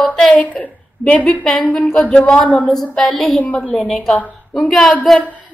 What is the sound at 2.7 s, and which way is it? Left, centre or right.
A woman's voice, centre.